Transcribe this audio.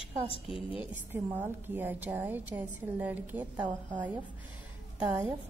अशखास के लिए इस्तेमाल किया जाए, जैसे लड़के, तहाइफ।